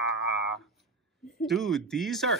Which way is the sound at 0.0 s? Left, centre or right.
Left.